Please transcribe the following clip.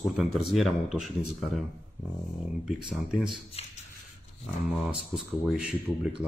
Scurtă întârziere, am avut o ședință care un pic s-a întins. Am spus că voi ieși public la